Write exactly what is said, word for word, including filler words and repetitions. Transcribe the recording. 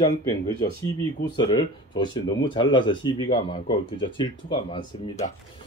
위장병, 그죠? 시비 구설을 조심, 너무 잘나서 시비가 많고, 그죠? 질투가 많습니다.